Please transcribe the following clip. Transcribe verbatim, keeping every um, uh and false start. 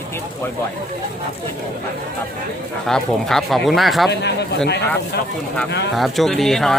บ่อยๆครับ ครับผมครับขอบคุณมากครับ ครับขอบคุณครับ ครับโชคดีครับ